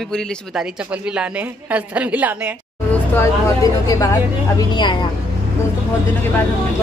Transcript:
पूरी लिस्ट बता रही, चप्पल भी लाने हैं, अस्तर भी लाने हैं। तो दोस्तों आज बहुत दिनों के बाद, अभी नहीं आया दोस्तों, बहुत दिनों के बाद हमने।